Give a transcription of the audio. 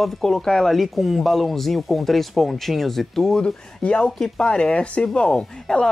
Colocar ela ali com um balãozinho com três pontinhos e tudo, e ao que parece, bom, ela